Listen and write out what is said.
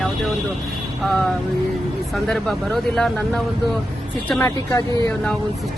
ಯಾವುದೇ ಒಂದು ಈ ಸಂದರ್ಭ ಬರೋದಿಲ್ಲ. ನನ್ನ ಒಂದು ಸಿಸ್ಟಮ್ಯಾಟಿಕ್ ಆಗಿ ನಾವು ಒಂದು.